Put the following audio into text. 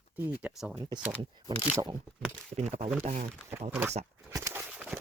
ที่จะสอนไปสอนวันที่2จะเป็นกระเป๋าแว่นตากระเป๋าโทรศัพท์